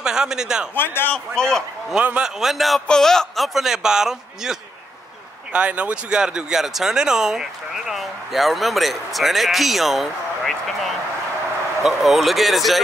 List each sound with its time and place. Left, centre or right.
0.0 s a man's voice: centre
0.7 s speech: left
1.1 s a man's voice: centre
2.0 s a man's voice: centre
5.5 s speech: centre